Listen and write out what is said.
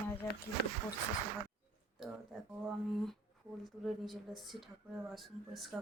আজ আর কী কী করছি সকাল। তো দেখো, আমি ফুল তুলে নিয়ে চলে এসেছি, ঠাকুরের বাসন পরিষ্কার।